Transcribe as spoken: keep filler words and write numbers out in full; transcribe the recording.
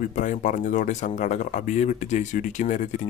അഭിപ്രായം പറഞ്ഞതോടെ സംഘാടകർ അബിയെ വിട്ട് ജയസൂര്യയ്ക്ക് നേരെ തിരിഞ്ഞു.